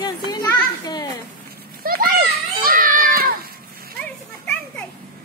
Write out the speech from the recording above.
Sini.